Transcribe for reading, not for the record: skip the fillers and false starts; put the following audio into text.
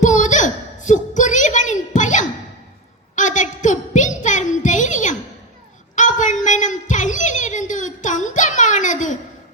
போது சுக்குரீவனின் பயம், அதற்கு பின் வரும் தைரியம், அவன் மனம் கல்லிலிருந்து தங்கமானது.